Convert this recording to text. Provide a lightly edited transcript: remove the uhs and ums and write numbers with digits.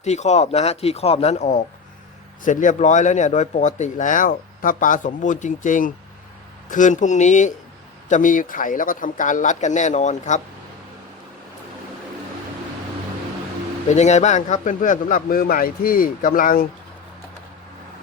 ที่ครอบนะฮะที่ครอบนั้นออก เสร็จเรียบร้อยแล้วเนี่ยโดยปกติแล้ว ถ้าปลาสมบูรณ์จริง ๆ คืนพรุ่งนี้จะมีไข่แล้วก็ทำการรัดกันแน่นอนครับ เป็นยังไงบ้างครับเพื่อนๆสำหรับมือใหม่ที่กำลัง